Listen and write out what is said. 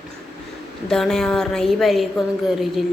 ഇതാണ് ഞാൻ പറഞ്ഞത്, ഈ പരിക്കൊന്നും കയറിയിട്ടില്ല.